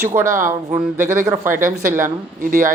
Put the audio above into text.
కూడా దగ్గర దగ్గర 5 టైమ్స్ వెళ్ళాను. ఇది.